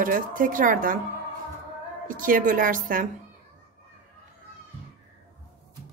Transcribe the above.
Tekrardan ikiye bölersem.